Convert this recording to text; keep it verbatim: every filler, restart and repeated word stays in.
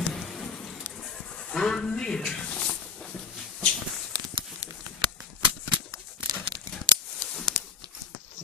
Går ner.